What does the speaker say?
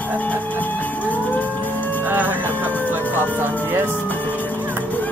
I gotta put my flip-flops on. Yes.